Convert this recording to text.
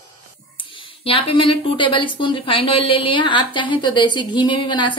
यहाँ पे मैंने 2 table spoon refined oil ले लिया। आप चाहें तो देसी घी में भी बना सकते।